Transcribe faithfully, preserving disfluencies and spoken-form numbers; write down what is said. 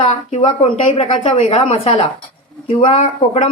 किंवा कोणत्याही प्रकारचा वेगळा मसाला किंवा कोकणा.